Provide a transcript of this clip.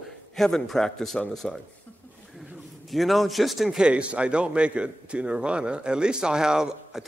heaven practice on the side. You know, just in case I don't make it to nirvana, at least I'll have